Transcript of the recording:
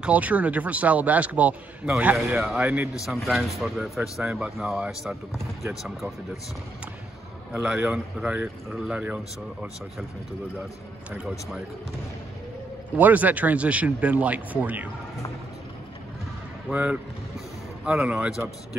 Culture and a different style of basketball. No, yeah. I need sometimes for the first time, but now I start to get some confidence. And Larrion also helped me to do that, and Coach Mike. What has that transition been like for you? Well, I don't know. I just